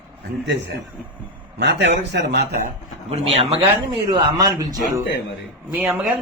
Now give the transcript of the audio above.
అంతే సార్. మాత ఎవరికి సార్ మాత? ఇప్పుడు మీ అమ్మగారిని మీరు అమ్మ అని పిలిచారు. అంతే మరి. మీ అమ్మగారిని.